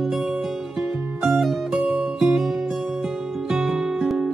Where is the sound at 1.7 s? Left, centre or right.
Right.